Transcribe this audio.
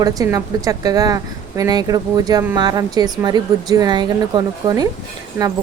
కూడా చిన్నప్పుడు చక్కగా వినాయకుడి పూజ మారం చేసి మరి బుజ్జి వినాయకుడిని కొనుక్కొని నా.